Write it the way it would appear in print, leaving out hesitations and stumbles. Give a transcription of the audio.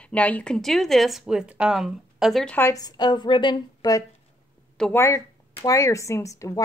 Now you can do this with other types of ribbon, but the wire